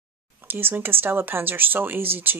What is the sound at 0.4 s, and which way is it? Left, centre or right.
Speech, right.